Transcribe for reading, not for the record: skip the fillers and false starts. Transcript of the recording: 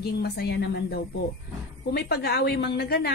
Masaya naman daw po. Kung may pag-aaway mang naganap,